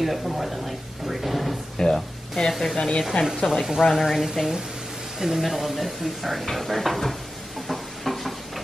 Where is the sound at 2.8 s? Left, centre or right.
Left.